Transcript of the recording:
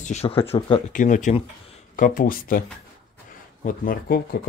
Еще хочу кинуть им капуста. Вот морковка.